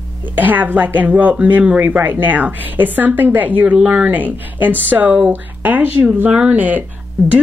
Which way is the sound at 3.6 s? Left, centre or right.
Right.